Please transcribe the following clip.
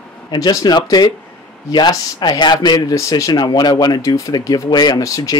And just an update, yes, I have made a decision on what I want to do for the giveaway on the Sir J.